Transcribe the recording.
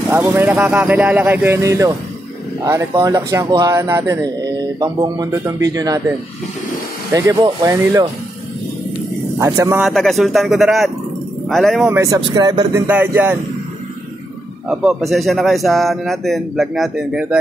Abo may nakakakilala kay Kuya Nilo. Nagpa-unlock siyang kuhaan natin eh. Pang buong mundo tong video natin. Thank you po, Kuya Nilo. At sa mga taga Sultan Kudarat, malay mo, may subscriber din tayo dyan. Opo, pasensya na kayo sa ano natin, vlog natin. Ganito tayo.